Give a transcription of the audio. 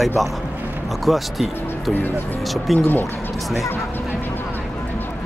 台場アクアシティというショッピングモールですね。